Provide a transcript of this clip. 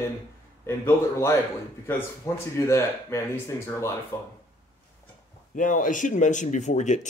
And build it reliably, because once you do that, man, these things are a lot of fun. Now, I should mention before we get